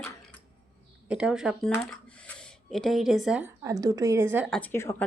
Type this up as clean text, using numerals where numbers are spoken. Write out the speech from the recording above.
এটাও শার্পনার, এটা ইরেজার, আর দুটো ইরেজার আজকে সকালে।